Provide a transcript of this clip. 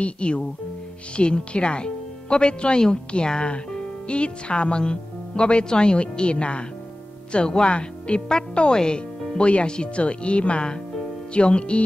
由。神起来，我欲怎样行？伊查问，我欲怎样应啊？做我伫腹肚的，无也是做伊吗？将伊。